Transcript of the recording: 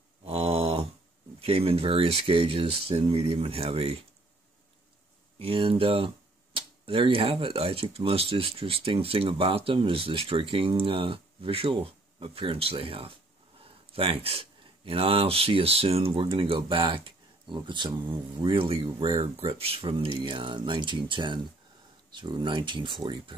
Came in various gauges, thin, medium, and heavy. And there you have it. I think the most interesting thing about them is the striking visual appearance they have. Thanks. And I'll see you soon. We're going to go back and look at some really rare grips from the 1910 through 1940 period.